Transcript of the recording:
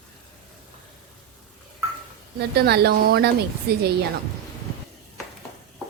എന്നിട്ട് നല്ലോണം മിക്സ് ചെയ്യണം.